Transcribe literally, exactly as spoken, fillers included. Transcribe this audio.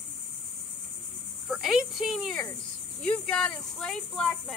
For eighteen years, you've got enslaved black men.